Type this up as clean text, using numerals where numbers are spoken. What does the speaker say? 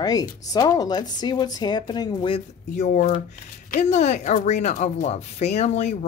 Right, so let's see what's happening with your, in the arena of love, family,